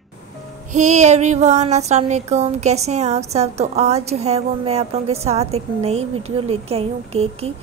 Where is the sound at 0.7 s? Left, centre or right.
Right.